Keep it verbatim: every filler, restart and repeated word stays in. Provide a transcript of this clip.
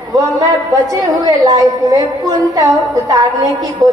वह मैं बचे हुए लाइफ में पूर्णतः उतारने की।